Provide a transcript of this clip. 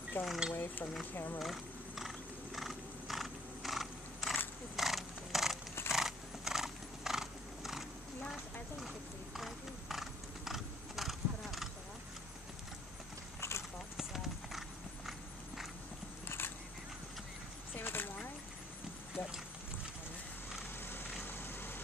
Going away from the camera. This is gonna be. To be honest, I think you could leave Frankie. Not put out there. Big box. Same with the mooring? Yep.